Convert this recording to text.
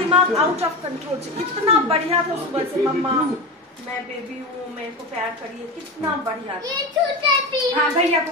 दिमाग out of control, इतना बढ़िया था सुबह से, मम्मा मैं बेबी हूँ, मेरे को प्यार करिए, कितना बढ़िया था। हाँ भैया को।